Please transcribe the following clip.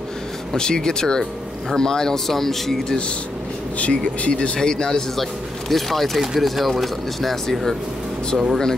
When she gets her mind on something, she just hate. Now this is like, this probably tastes good as hell, but it's nasty to her. So we're gonna